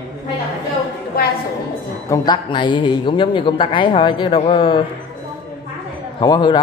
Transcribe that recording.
Công tắc này thì cũng giống như công tắc ấy thôi chứ đâu có, không có hư đâu.